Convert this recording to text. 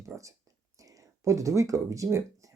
Pod dwójką widzimy